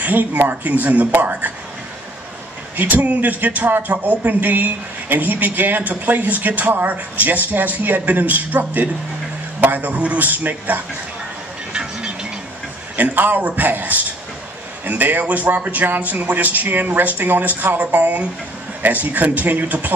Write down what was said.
Paint markings in the bark. He tuned his guitar to open D, and he began to play his guitar just as he had been instructed by the Hoodoo Snake Doctor. An hour passed, and there was Robert Johnson with his chin resting on his collarbone as he continued to play.